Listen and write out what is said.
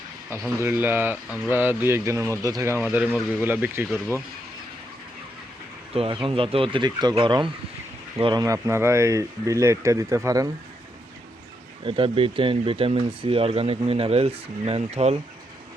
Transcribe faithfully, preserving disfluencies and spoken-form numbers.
আলহামদুলিল্লাহ, আমরা দুই একদিনের মধ্যে থেকে আমাদের এই মুরগিগুলো বিক্রি করব। তো এখন যত অতিরিক্ত গরম, গরমে আপনারা এই বিলে এটা দিতে পারেন। এটা betaine, vitamin C, organic minerals, menthol.